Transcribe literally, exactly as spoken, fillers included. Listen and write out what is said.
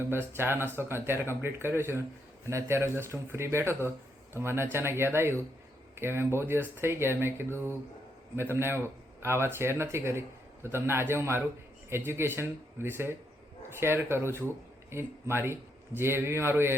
બસ ચા નાસ્તો અત્યારે કમ્પ્લીટ કર્યો છે અને અત્યારે જસ્ટ હું ફ્રી બેઠો હતો, તો મને અચાનક યાદ આવ્યું કે મેં બહુ દિવસ થઈ ગયા, મેં કીધું મેં તમને આ વાત શેર નથી કરી, તો તમને આજે હું મારું એજ્યુકેશન વિશે શેર કરું છું. એ મારી જે બી મારું.